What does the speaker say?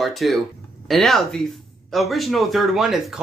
2. And now the original third one is